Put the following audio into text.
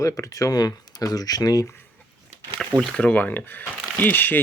Але при цьому зручний пульт керування. І ще